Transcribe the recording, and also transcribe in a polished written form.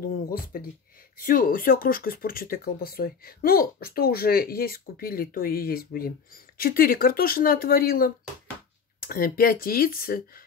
Думаю, господи, всю окрошку испорчу этой колбасой. Ну, что уже есть, купили, то и есть будем. 4 картошины отварила, 5 яиц.